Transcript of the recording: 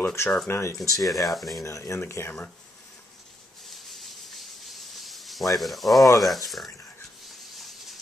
Look sharp now. You can see it happening in the camera. Wipe it. Oh, that's very nice.